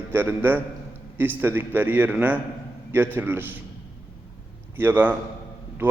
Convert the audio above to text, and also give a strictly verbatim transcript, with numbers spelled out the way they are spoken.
Geldiklerinde istedikleri yerine getirilir. Ya da.